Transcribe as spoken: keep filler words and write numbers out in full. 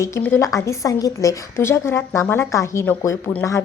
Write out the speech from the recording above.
की मी तुला आधीच सांगितले, तुझ्या घरात ना मला काही नकोय. पुन्हा हा.